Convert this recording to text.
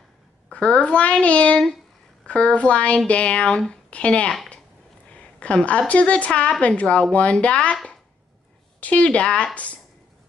Curve line in, curve line down, connect. Come up to the top and draw one dot, two dots.